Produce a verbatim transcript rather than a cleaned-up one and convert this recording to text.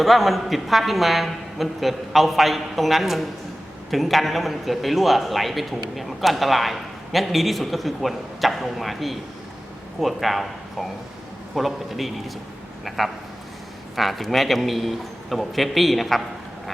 ว่ามันผิดพลาดขึ้นมา มันเกิดเอาไฟตรงนั้นมัน ถึงกันแล้วมันเกิดไปรั่วไหลไปถูกเนี่ยมันก็อันตราย งั้นดีที่สุดก็คือควรจับลงมาที่ ขั้ว ground ของขั้วลบแบตเตอรี่ดีที่สุดนะครับ ถึงแม้จะมีระบบ safety นะครับ.